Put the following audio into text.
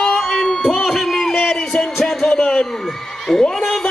Importantly, ladies and gentlemen, one of